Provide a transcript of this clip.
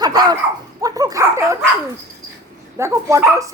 খাটে ওঠ, পটল খাটে ওঠ তুই। দেখো পটল।